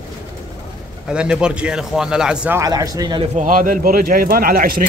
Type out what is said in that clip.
هذا برجين اخواننا الأعزاء على 20,000، وهذا البرج أيضا على 20.